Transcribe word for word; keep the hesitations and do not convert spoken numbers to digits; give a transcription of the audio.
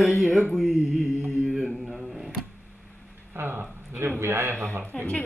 夜归人呐。啊，你这五言也很好听。这个。